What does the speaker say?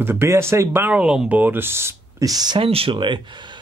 With the BSA barrel on board, essentially